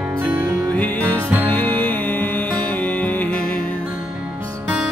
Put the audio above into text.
To his hands.